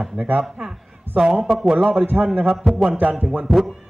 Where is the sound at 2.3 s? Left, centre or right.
Right.